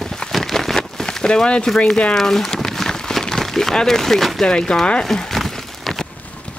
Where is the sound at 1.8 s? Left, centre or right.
Centre.